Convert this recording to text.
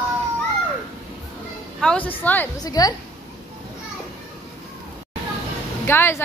How was the slide? Was it good? Guys,